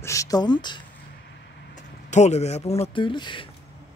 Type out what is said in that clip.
Stand. Tolle Werbung natürlich.